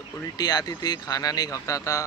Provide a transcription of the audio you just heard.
उल्टी आती थी, खाना नहीं खाता था।